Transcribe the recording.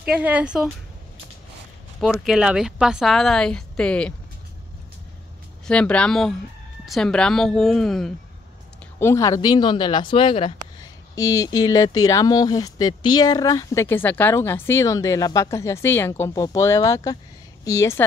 ¿Qué es eso? Porque la vez pasada, sembramos un jardín donde la suegra y le tiramos tierra de que sacaron así, donde las vacas se hacían con popó de vaca, y esa